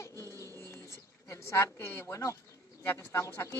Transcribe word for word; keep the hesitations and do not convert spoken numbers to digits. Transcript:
Y pensar que, bueno, ya que estamos aquí,